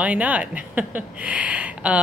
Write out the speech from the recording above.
Why not?